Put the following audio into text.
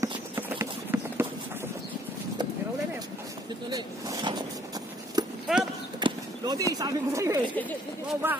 Pero ulit eh. Up! Lodi, sabi ko sa'yo eh. Oo ba?